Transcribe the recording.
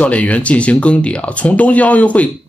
教练员进行更迭啊。从东京奥运会。